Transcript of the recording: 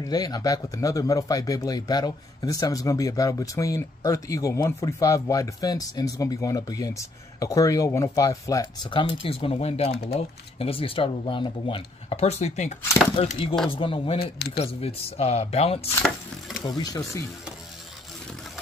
Today, and I'm back with another Metal Fight Beyblade battle, and this time it's going to be a battle between Earth Eagle 145 wide defense, and it's going to be going up against Aquario 105 flat. So comment is going to win down below, and let's get started with round number one. I personally think Earth Eagle is going to win it because of its balance, but we shall see.